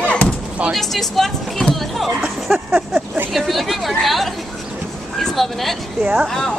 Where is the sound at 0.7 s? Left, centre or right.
Centre.